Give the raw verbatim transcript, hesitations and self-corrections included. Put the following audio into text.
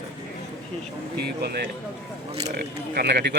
কি মানে কান্নাকাটি।